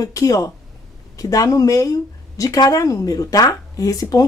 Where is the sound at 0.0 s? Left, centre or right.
Left.